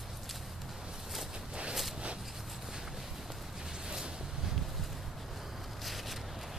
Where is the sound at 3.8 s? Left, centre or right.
Right.